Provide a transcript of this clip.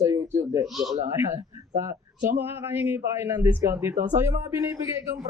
Sa YouTube, de, joke lang. Ayan. So makakahingi pa kayo ng discount dito. So yung mga binibigay kong